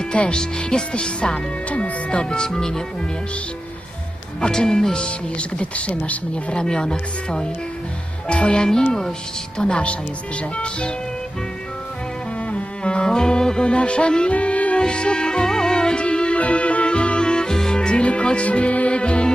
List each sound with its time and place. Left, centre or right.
0.0 s music: left
0.3 s speech: left
2.5 s speech: centre
4.4 s speech: left
4.9 s speech: left
6.5 s speech: left
8.3 s speech: left
8.5 s speech: left
12.5 s music: left
13.7 s speech: left
14.3 s music: left
14.8 s music: left
17.5 s music: centre
17.7 s music: left